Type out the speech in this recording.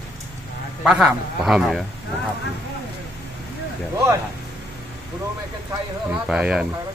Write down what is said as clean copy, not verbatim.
Paham. Paham ya. Paham. Siap. Ini payah nih.